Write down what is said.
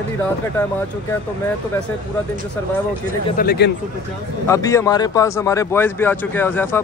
रात का टाइम आ चुका है, तो मैं तो वैसे पूरा दिन जो सर्वाइव अकेले किया था, लेकिन अभी हमारे पास हमारे बॉयज़ भी आ चुके हैं। हुज़ैफा।